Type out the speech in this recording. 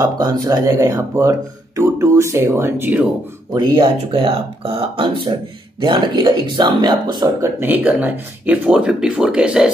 आपका आंसर आ जाएगा यहाँ पर 2270 और ये आ चुका है आपका आंसर। ध्यान रखिएगा एग्जाम में आपको शॉर्टकट नहीं करना है। ये 454 कैसा है?